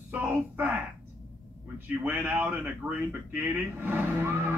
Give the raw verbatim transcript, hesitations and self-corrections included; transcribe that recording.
So fat when she went out in a green bikini.